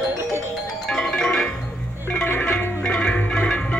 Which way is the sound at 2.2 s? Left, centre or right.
Left.